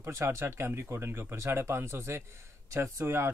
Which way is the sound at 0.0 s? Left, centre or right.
Right.